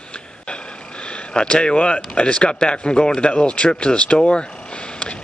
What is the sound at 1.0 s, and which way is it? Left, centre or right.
A man's voice, left.